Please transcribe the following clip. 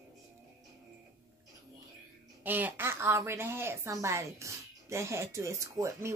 And I already had somebody that had to escort me.